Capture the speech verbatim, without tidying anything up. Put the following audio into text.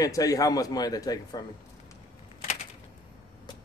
Can't tell you how much money they're taking from me.